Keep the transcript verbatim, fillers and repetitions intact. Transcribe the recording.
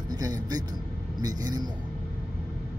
You can't victim me anymore.